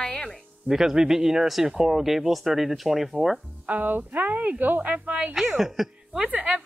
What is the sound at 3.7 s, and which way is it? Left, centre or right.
A woman's voice, right.